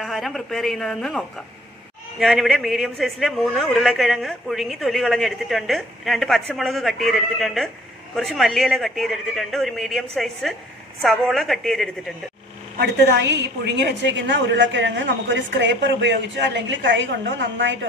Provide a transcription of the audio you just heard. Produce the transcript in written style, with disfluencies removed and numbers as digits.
പലഹാരം പ്രിപ്പയർ ചെയ്യുന്നതെന്ന് നോക്കാം. ഞാനിവിടെ മീഡിയം സൈസിലെ 3 ഉരുളക്കിഴങ്ങ് പുഴുങ്ങി തൊലി കളഞ്ഞെടുത്തിട്ടുണ്ട്. 2 പച്ചമുളക് കട്ട് ചെയ്തെടുത്തിട്ടുണ്ട്. കുറച്ച് മല്ലിയില കട്ട് ചെയ്തെടുത്തിട്ടുണ്ട്. ഒരു മീഡിയം സൈസ് സവോള കട്ട് ചെയ്തെടുത്തിട്ടുണ്ട്. അടുത്തതായി ഈ പുഴുങ്ങി വെച്ചേക്കുന്ന ഉരുളക്കിഴങ്ങ് നമുക്കൊരു സ്ക്രേപ്പർ ഉപയോഗിച്ചോ അല്ലെങ്കിൽ കൈ കൊണ്ടോ നന്നായിട്ട്